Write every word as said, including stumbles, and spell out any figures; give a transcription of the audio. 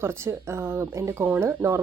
കുറച്ച് എന്റെ cone normal.